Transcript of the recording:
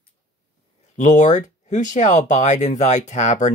Lord, who shall abide in thy tabernacle?